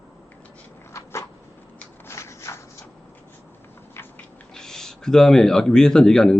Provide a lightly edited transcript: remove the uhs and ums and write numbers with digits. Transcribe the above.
그 다음에 위에서는 얘기 안 했는데.